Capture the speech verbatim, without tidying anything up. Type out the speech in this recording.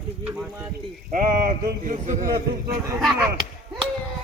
हा, तुमचं चुकलं, तुमचं चुकलं.